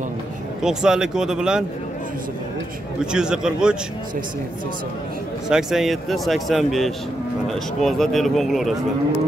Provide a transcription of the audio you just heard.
90lik kodi bilan 343 87 85. 87 85. Mana ishqibozlar telefon qilaverasizlar.